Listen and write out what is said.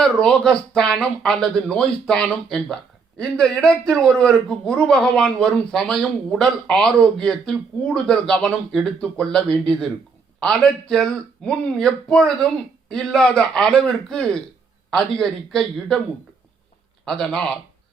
ரோகஸ்தானம் அல்லது நோய்ஸ்தானம் என்பார்கள். இந்த இடத்தில் ஒருவருக்கு குரு பகவான் வரும் சமயம் உடல் ஆரோக்கியத்தில் கூடுதல் கவனம் எடுத்துக்கொள்ள வேண்டியது இருக்கும். அலைச்சல் முன் எப்பொழுதும் இல்லாத அளவிற்கு அதிகரிக்க இடம் உண்டு. அதனால்